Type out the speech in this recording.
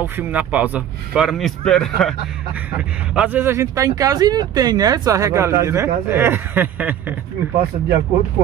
O filme na pausa para me esperar. Às vezes a gente tá em casa e não tem, né? Essa regalia, né? Casa é. O filme passa de acordo com